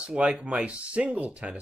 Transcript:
Like my single tennis.